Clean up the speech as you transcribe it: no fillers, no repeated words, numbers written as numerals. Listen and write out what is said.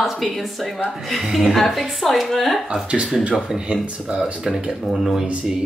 Heart's beating so much. Out of excitement. I've just been dropping hints about it's going to get more noisy.